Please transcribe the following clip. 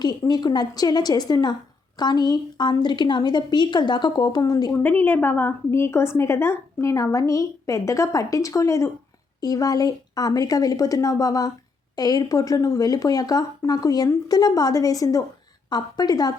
నీకు నచ్చేలా చేస్తున్నా. కానీ అందరికీ నా మీద పీకల దాకా కోపం ఉంది. ఉండనీలే బావా, నీకోసమే కదా, నేను అవన్నీ పెద్దగా పట్టించుకోలేదు. ఇవాళే అమెరికా వెళ్ళిపోతున్నావు బావా. ఎయిర్పోర్ట్లో నువ్వు వెళ్ళిపోయాక నాకు ఎంతలా బాధ వేసిందో. అప్పటిదాకా.